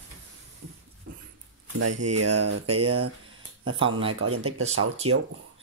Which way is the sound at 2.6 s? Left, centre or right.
Centre.